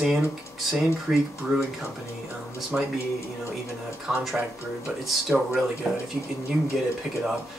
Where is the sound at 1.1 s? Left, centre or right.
Centre.